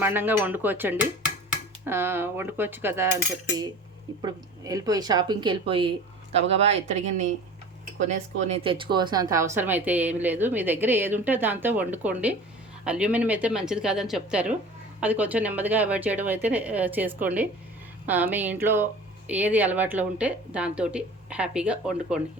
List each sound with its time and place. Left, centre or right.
0.0 s a woman's voice: centre
4.2 s a woman's voice: centre